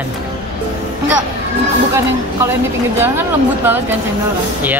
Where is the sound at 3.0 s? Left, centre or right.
Centre.